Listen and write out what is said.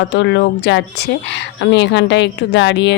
কত লোক যাচ্ছে। আমি এখানটায় একটু দাঁড়িয়ে।